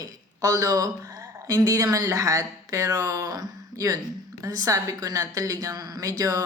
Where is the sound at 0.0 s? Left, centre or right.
Right.